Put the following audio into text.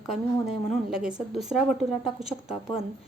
कमी होऊ नये म्हणून लगेचच दुसरा भटुरा टाकू शकता, पण.